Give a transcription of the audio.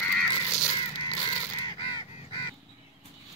(no speech)